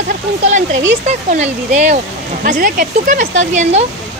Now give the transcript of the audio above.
Hacer junto la entrevista con el video. Así de que tú que me estás viendo,